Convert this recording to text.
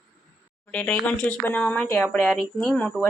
આપણે dragon juice બનાવવા માટે આપણે આ રીતની મોટું.